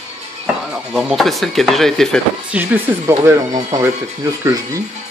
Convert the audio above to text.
Alors, on va montrer celle qui a déjà été faite. Si je baissais ce bordel, on entendrait peut-être mieux ce que je dis.